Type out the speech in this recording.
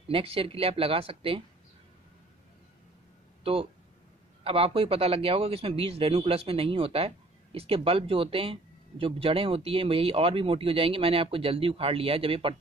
Next year के लिए आप लगा सकते हैं। तो अब आपको ही पता लग गया होगा कि इसमें बीज रेनुकुलस में नहीं होता है। इसके बल्ब जो होते हैं, जो जड़ें होती हैं, यही और भी मोटी हो जाएंगी। मैंने आपको जल्दी उखाड़ लिया है जब ये।